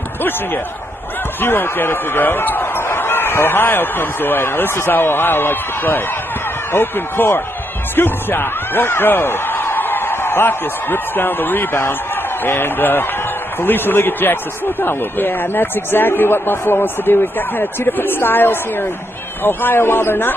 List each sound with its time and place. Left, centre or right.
1.4 s speech: left